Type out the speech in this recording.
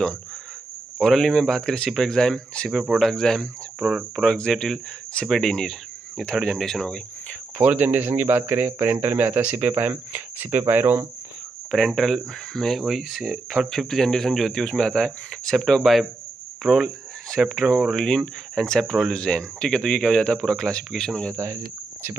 Orally में बात करें सिपेक्साइम, सिपेप्रोडाक्साइम, प्रोक्सेटिल, सिपेडिनिर, ये थर्ड जनरेशन हो गई। फोर्थ जनरेशन की बात करें पेरेंटल में आता है सिपेपाइम, सिपेपायरोम, पेरेंटल में वही फिफ्थ जनरेशन जो होती है उसमें आता है सेप्टोबाइप्रोल, सेप्ट्रोलिन एंड सेप्ट्रोलिजेन। ठीक है, तो ये क्या हो जाता है, पूरा क्लासिफिकेशन हो जाता है।